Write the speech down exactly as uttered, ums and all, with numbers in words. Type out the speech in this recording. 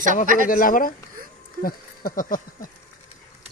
ସମସ୍ତଙ୍କର ଗେହ୍ଲା ପରା।